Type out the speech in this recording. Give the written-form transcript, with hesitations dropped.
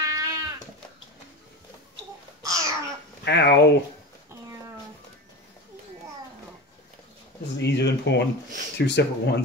Ow! This is easier than pulling two separate ones.